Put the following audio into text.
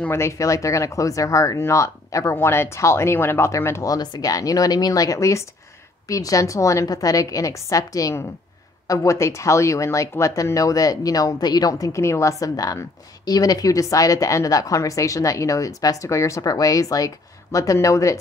Where they feel like they're going to close their heart and not ever want to tell anyone about their mental illness again. You know what I mean? Like, at least be gentle and empathetic and accepting of what they tell you, and like let them know that, you know, that you don't think any less of them. Even if you decide at the end of that conversation that, you know, it's best to go your separate ways, like let them know that it's